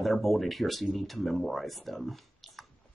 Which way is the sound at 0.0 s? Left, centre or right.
Centre.